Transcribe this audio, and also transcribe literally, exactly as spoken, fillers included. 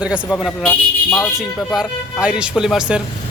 কাছে পাবেন আপনারা মালচিং পেপার, আইরিশ পলিমার্সের।